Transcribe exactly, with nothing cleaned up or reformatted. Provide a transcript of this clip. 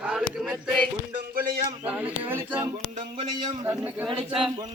காலுக்கு மெத்தை. குண்டும் குழியும். கண்ணுக்கு வெளிச்சம். குண்டும் குழியும். கண்ணுக்கு வெளிச்சம்.